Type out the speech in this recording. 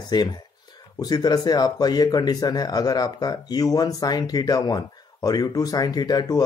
Same है। उसी तरह से आपका ये कंडीशन है, अगर आपका u1 sin theta 1 और u2 sin theta 2।